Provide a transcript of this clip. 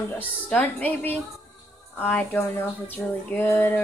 A stunt, maybe? I don't know if it's really good.